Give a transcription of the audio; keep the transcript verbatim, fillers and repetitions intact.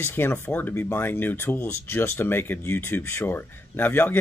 Just can't afford to be buying new tools just to make a YouTube short. Now, if y'all get